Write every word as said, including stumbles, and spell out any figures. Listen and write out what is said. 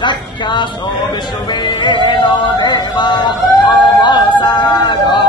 रक्षासो विश्वेनो देवा। अवसाद।